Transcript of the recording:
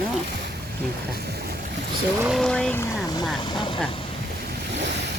เนาะ นี่ค่ะ สวยงามมากเนาะค่ะ